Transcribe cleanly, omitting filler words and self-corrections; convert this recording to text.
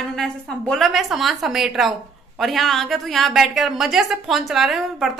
उन्होंने ऐसे बोला मैं सामान समेट रहा हूँ और यहाँ आ गया तो यहाँ बैठ कर मजे से फोन चला रहे हैं। बर्तन।